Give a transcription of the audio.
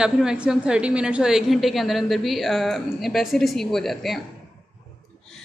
या फिर maximum 30 minutes और 1 घंटे के अंदर अंदर भी पैसे रिसीव हो जाते हैं।